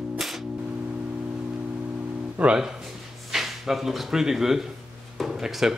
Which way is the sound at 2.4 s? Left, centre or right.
Right.